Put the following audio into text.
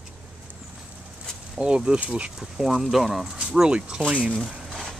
All of this was performed on a really clean